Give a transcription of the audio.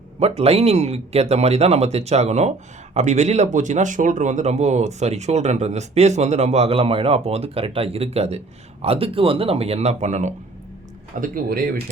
But லைனிங்க்கு ஏற்ற மாதிரி தான் நம்ம தைச்சாகணும். அப்படி வெளியில் போச்சுன்னா ஷோல்டர் வந்து ரொம்ப, சாரி, ஷோல்டர்ன்ற இந்த ஸ்பேஸ் வந்து ரொம்ப அகலமாயிடும். அப்போ வந்து கரெக்டாக இருக்காது. அதுக்கு வந்து நம்ம என்ன பண்ணணும்? அதுக்கு ஒரே விஷயம்.